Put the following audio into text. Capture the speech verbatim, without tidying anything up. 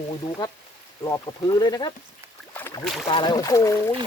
ดูครับหลอบกระพือเลยนะครับ ดูตาอะไรโอ้โห